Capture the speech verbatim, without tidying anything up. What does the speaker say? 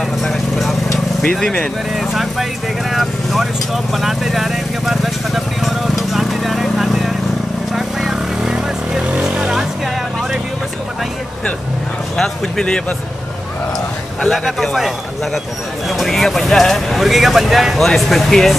अल्लाह का शुक्र, आप बिजी मैन। इसहाक भाई देख रहे हैं आप, नॉन स्टॉप बनाते जा रहे हैं, इनके पास रश खत्म नहीं हो रहा और लोग आते जा रहे हैं, खाते जा रहे हैं। इसहाक भाई, आपकी फेमस ये डिश का राज क्या है, हमारे व्यूअर्स को बताइए। राज कुछ भी नहीं है, बस अल्लाह का तोहफा है। अल्लाह का तोहफा है। मुर्गी का पंजा है, मुर्गी का पंजा है और स्पेगेटी है।